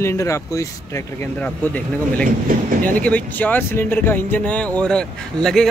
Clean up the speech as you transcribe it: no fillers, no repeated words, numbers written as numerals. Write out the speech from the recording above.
Cylinder आपको इस tractor के अंदर आपको देखने को मिलेंगे, यानी कि भाई 4 सिलेंडर का इंजन है और लगेगा।